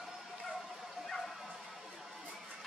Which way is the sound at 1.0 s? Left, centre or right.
Centre.